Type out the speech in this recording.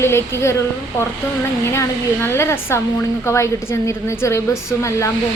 ഉള്ളിലേക്ക് കയറുള്ളൂ. പുറത്തു നിന്ന് ഇങ്ങനെയാണ് വ്യൂ. നല്ല രസമാണ്. മോർണിംഗ് ഒക്കെ വൈകിട്ട് ചെന്നിരുന്ന് ചെറിയ ബസ്സും എല്ലാം പോകും.